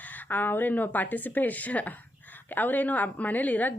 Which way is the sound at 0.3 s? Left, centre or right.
Left.